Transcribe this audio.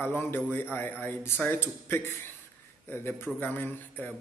Along the way, I decided to pick the programming.